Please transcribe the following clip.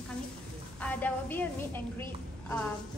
Coming. There will be a meet and greet.